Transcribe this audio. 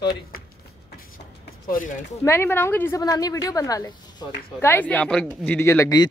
Sorry sorry बहन, मैं नहीं बनाऊंगी, जिसे बनानी वीडियो बना ले। Sorry sorry. Guys, यहाँ पर दीदी के लग गई।